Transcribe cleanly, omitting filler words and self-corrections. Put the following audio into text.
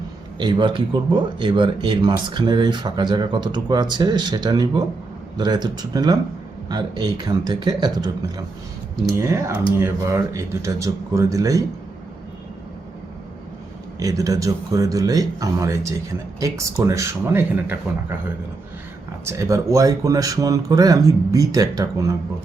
এইবার কি করব, এবার এর মাঝখানের এই ফাঁকা জায়গা কতটুকু আছে সেটা নিব। ধরো এতটুকু নিলাম, আর এইখান থেকে এতটুকু নিলাম। নিয়ে আমি এবার এই দুটা যোগ করে দিলেই, এই দুটা যোগ করে দিলেই আমার এই যে এখানে এক্স কোণের সমান এখানে একটা কোণ আঁকা হয়ে গেল। আচ্ছা, এবার ওয়াই কোণের সমান করে আমি বিতে একটা কোণ আঁকবো।